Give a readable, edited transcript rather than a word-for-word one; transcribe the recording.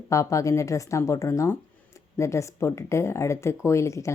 பாப்பாவுக்கு இந்த ட்ரெஸ் தான் போட்டிருந்தோம். இந்த ட்ரெஸ் போட்டுட்டு அடுத்து கோயிலுக்கு.